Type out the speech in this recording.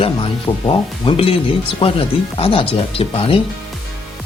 မိုင်း football ဝင်းပလေးနှင့်စကွက်ထွက်သည်အားသာချက်ဖြစ်ပါတယ်။